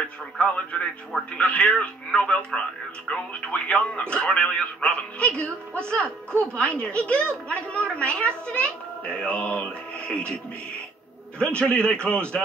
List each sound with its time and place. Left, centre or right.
0.0 s a woman's voice: left
11.3 s a man's voice: centre